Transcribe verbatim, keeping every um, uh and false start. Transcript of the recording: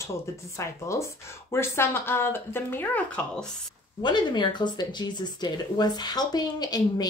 Told the disciples were some of the miracles. One of the miracles that Jesus did was helping a man.